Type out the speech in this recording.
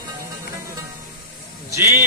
जी।